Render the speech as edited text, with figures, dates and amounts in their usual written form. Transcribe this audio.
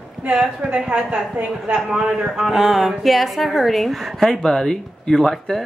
Yeah, that's where they had that thing, that monitor on him. Yes, I heard him. Hey, buddy. You like that?